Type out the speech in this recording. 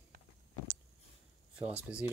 Phil Esposito.